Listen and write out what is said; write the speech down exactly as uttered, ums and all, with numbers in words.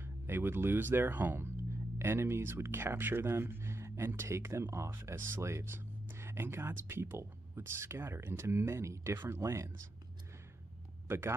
They would lose their home, enemies would capture them and take them off as slaves, and God's people would scatter into many different lands. But God